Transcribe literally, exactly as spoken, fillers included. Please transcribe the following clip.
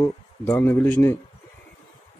Дальний, ближний.